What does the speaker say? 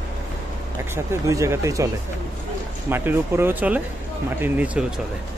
একসাথে দুই জায়গাতেই চলে, মাটির উপরেও চলে, মাটির নিচেও চলে।